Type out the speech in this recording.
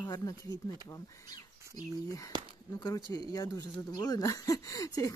Гарно квітнуть вам. І, ну, коротше, я дуже задоволена цією.